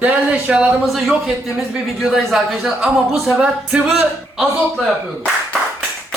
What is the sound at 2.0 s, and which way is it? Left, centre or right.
Speech, centre.